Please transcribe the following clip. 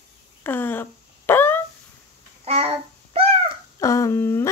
아빠. 아빠. 엄마.